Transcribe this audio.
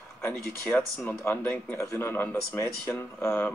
Einige Kerzen und Andenken erinnern an das Mädchen.